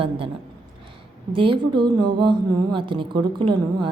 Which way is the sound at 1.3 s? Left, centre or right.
Right.